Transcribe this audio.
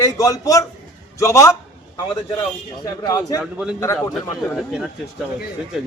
এই গল্পর জবাব আমাদের যারা উকিল সাহেবরা আছেন তারা কোর্টের মাধ্যমে কেনার চেষ্টা হচ্ছে।